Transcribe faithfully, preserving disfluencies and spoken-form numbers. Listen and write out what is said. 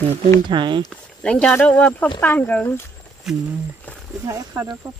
Tôi thấy. Lần cho đâu qua phô ban rồi. Ừ. Thấy khó đâu phô.